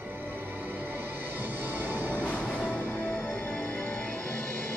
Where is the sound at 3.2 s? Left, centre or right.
Left.